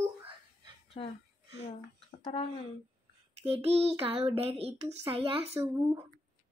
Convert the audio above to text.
Nah, ya, keterangan. Jadi kalau dari itu saya subuh.